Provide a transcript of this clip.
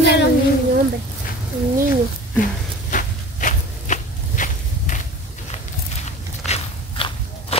Los niños, hombre. El niño.